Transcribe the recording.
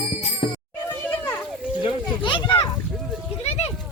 इकडे दे.